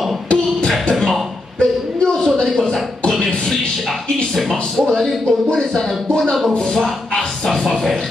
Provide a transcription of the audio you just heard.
Tout traitement Mpe nyonso ozali kosala qu'on inflige à une semence oyo bazali komonisa na nkona moko va à sa faveur.